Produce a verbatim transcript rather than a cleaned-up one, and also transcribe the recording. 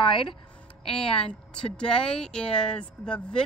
And today is the video.